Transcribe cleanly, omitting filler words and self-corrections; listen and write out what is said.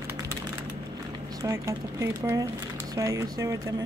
So I got the paper, so I used it with them.